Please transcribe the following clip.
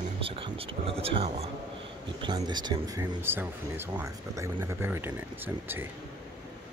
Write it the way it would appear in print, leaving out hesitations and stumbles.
He was a constable of the Tower. He planned this tomb for himself and his wife, but they were never buried in it. It's empty.